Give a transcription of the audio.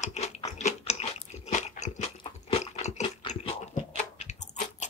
(no speech)